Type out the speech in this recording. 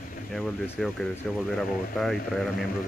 Y hago el deseo que deseo volver a Bogotá y traer a miembros.